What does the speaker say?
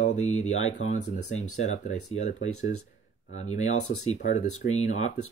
All the icons in the same setup that I see other places. You may also see part of the screen off the